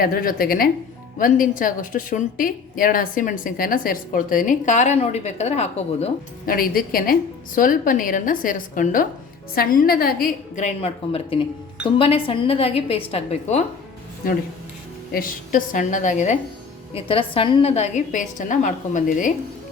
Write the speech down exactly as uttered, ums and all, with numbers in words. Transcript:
ಅದ್ರ ಜೊತೆಗೇ ಒಂದು ಇಂಚಾಗೋಷ್ಟು ಶುಂಠಿ, ಎರಡು ಹಸಿಮೆಣಸಿನ್ಕಾಯಿನ ಸೇರಿಸ್ಕೊಳ್ತಾ ಇದ್ದೀನಿ. ಖಾರ ನೋಡಿ ಬೇಕಾದರೆ ಹಾಕೋಬೋದು. ನೋಡಿ, ಇದಕ್ಕೇ ಸ್ವಲ್ಪ ನೀರನ್ನು ಸೇರಿಸ್ಕೊಂಡು ಸಣ್ಣದಾಗಿ ಗ್ರೈಂಡ್ ಮಾಡ್ಕೊಂಬರ್ತೀನಿ. ತುಂಬಾ ಸಣ್ಣದಾಗಿ ಪೇಸ್ಟ್ ಆಗಬೇಕು. ನೋಡಿ, ಎಷ್ಟು ಸಣ್ಣದಾಗಿದೆ. ಈ ಥರ ಸಣ್ಣದಾಗಿ ಪೇಸ್ಟನ್ನು ಮಾಡ್ಕೊಂಬಂದಿದ್ದೀನಿ.